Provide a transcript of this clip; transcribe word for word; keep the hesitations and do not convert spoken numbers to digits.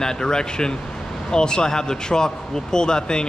That direction. Also, I have the truck. We'll pull that thing.